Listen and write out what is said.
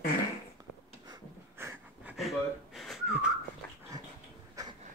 Hey, bud.